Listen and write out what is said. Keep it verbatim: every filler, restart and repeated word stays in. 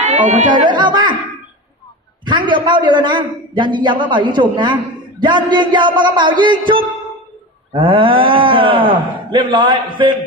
เอาหัวใจด้วยเอามา ครั้งเดียวเป้าเดียวเลยนะ ยันยิงยาวกระเป๋ายิงฉุบนะ ยันยิงยาวปากกระเป๋ายิงฉุบ เออ เรียบร้อยสิ้น